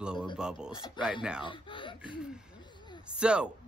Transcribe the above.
Blowing bubbles right now. So,